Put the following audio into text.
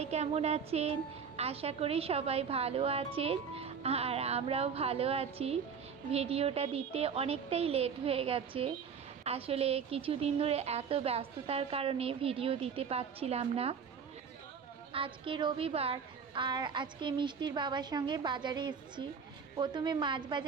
কেমন আছেন? আশা করি সবাই ভালো আছেন আর আমরাও ভালো আছি। ভিডিওটা দিতে অনেকটাই লেট হয়ে গেছে, আসলে কিছুদিন ধরে এত ব্যস্ততার কারণে ভিডিও দিতে পারছিলাম না। আজকে রবিবার আর আজকে মিষ্টির বাবার সঙ্গে বাজারে এসেছি। প্রথমে মাছ বাজার।